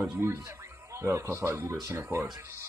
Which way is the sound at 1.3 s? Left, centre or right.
Right.